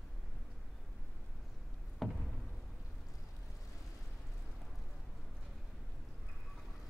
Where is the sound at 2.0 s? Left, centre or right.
Centre.